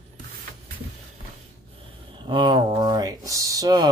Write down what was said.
All right, so